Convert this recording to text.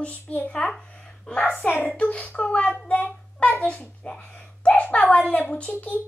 Uśmiecha, ma serduszko ładne, bardzo śliczne. Też ma ładne buciki.